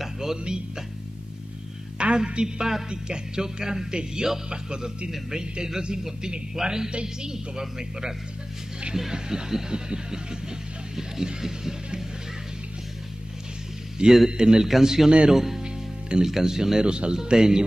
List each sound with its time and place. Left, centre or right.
0.0 s music: centre
2.0 s a woman's voice: right
2.4 s music: right
4.5 s a man's voice: right
5.3 s music: right
9.1 s music: right
11.4 s music: centre
14.0 s music: right
15.0 s a man's voice: right
15.3 s speech: centre
15.6 s music: right
16.3 s music: centre
16.8 s a man's voice: right
17.2 s music: right